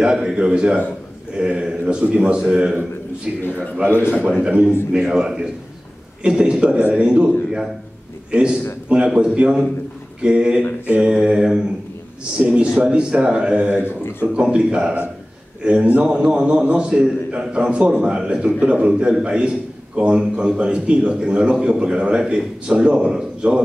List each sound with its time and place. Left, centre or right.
0.0 s a man's voice: centre